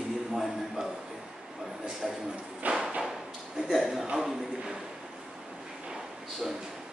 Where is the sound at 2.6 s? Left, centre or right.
Right.